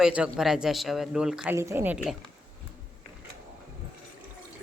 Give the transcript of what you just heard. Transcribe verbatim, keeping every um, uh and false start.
જગ ભરાઈ જશે હવે, ડોલ ખાલી થઈ ને એટલે.